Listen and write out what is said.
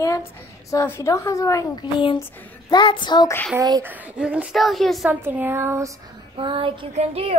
So if you don't have the right ingredients, that's okay. You can still use something else. Like you can do your